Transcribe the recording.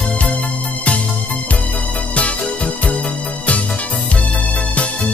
(no speech)